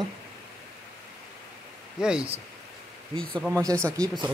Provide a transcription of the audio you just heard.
E é isso. Vídeo só pra mostrar isso aqui, pessoal.